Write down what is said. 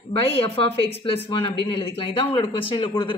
By f of x plus 1 அப்படின்னு எழுதிக்கலாம். இதான் உங்களோட கொஸ்டினில் கொடுத்துருக்காங்க.